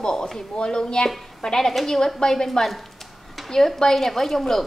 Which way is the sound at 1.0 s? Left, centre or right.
Centre.